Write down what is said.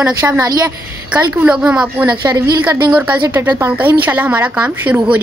नक्शा बना लिया है। कल के व्लॉग में हम आपको नक्शा रिवील कर देंगे और कल से टर्टल पाउंड का इंशाल्लाह हमारा काम शुरू हो जाए।